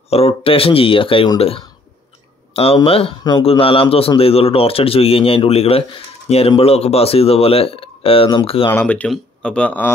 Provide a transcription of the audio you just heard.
Rotation ചെയ്യുക കൈ കൊണ്ട്. ആകുമ്പോൾ നമുക്ക് നാലാമത്തെ ദിവസം ഇതുപോലെ ടോർച്ച് അടിച്ച് നോക്കി കഴിഞ്ഞാൽ അതിന്റെ ഉള്ളിൽ കൂടെ ഞരമ്പുകളൊക്കെ പാസ് ചെയ്ത പോലെ നമുക്ക് കാണാൻ പറ്റും. അപ്പോൾ ആ.